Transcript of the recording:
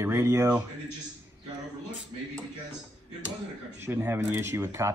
Radio. Shouldn't have any issue with copy.